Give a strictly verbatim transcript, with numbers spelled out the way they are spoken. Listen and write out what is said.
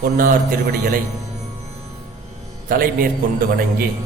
பொன்னார் திருவடிகளை தலைமேற்கொண்டு வணங்கி.